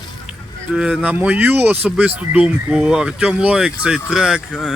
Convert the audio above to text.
На мою особисту думку, Артем Лоїк цей трек.